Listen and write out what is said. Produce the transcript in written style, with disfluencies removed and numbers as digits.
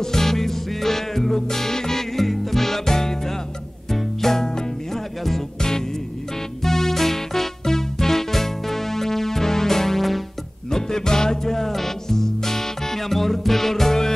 Mi cielo, quítame la vida, ya no me hagas sufrir. No te vayas, mi amor, te lo ruego.